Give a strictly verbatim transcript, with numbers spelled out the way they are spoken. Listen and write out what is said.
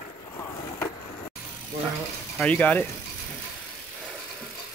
All right, you got it.